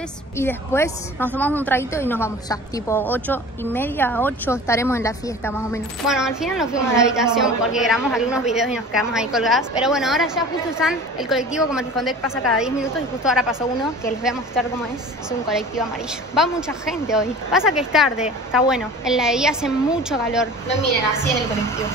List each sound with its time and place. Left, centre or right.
0.4 s a woman's voice: centre
16.3 s a woman's voice: centre